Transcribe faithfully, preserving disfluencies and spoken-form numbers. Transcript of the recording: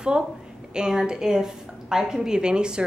And if I can be of any service,